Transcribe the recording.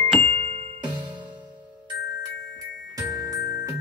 (no speech)